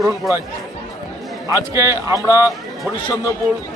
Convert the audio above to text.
গ্রহণ করা হয়। আজকে আমরা হরিশ্চন্দ্রপুর